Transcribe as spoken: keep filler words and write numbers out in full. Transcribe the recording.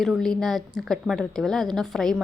ಈರುಳ್ಳಿನ ಕಟ್ ಮಾಡಿರ್ತೀವಲ್ಲ, ಅದನ್ನು ಫ್ರೈ.